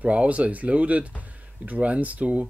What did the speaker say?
Browser is loaded, it runs to